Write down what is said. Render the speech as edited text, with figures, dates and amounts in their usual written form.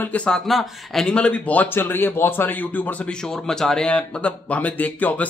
के साथ ना, एनिमल अभी बहुत चल रही है, बहुत सारे यूट्यूबर्स अभी शोर मचा रहे हैं, मतलब हमें देख के ऑब्वियस।